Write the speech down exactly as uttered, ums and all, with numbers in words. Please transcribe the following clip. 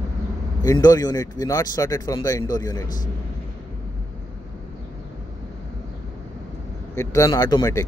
Indoor unit, we not started from the indoor units. It run automatic.